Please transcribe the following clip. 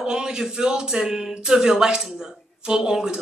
Ongevuld en te veel wachtende, vol ongeduld.